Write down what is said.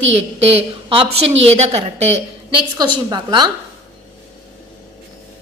8. Option A தான் correct. Next question பார்க்கலாம்.